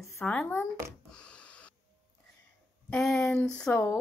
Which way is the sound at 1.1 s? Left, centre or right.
Centre.